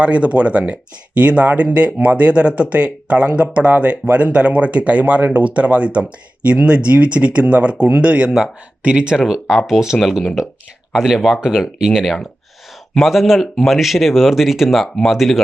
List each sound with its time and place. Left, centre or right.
0.0 s speech: right; by 11.3 s centre
11.3 s speech: centre
12.0 s speech: centre